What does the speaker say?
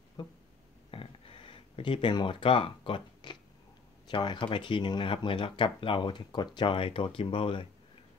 ปุ๊บ วิธีเปลี่ยนโหมดก็กด จอยเข้าไปทีหนึ่งนะครับ เหมือนกับเรากดจอยตัว gimbal เลย